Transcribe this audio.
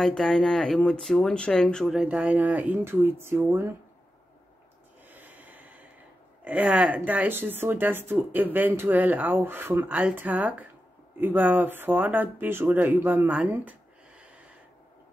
Deiner Emotion schenkst oder deiner Intuition. Ja, da ist es so, dass du eventuell auch vom Alltag überfordert bist oder übermannt.